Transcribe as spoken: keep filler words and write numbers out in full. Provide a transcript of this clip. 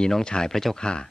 น้องชายพระเจ้าข้า